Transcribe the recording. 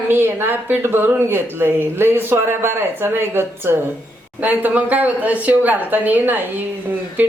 मी आहे ना पीठ भरून घेतलंय, लई सोऱ्या भरायचा नाही गच्च, नाही तर मग काय होतं, शेव घालताना ना ही पीठ.